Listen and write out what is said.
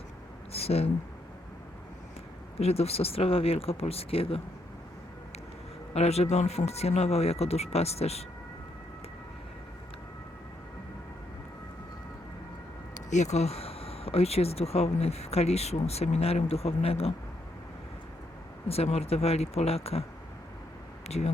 Syn Żydów z Ostrowa Wielkopolskiego. Ale żeby on funkcjonował jako duszpasterz, jako ojciec duchowny w Kaliszu, seminarium duchownego, zamordowali Polaka.